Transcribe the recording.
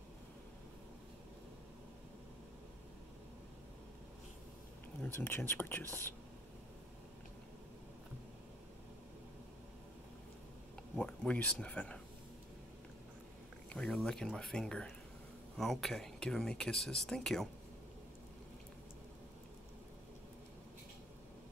And some chin scritches. What were you sniffing? Oh, you're licking my finger. Okay, giving me kisses. Thank you.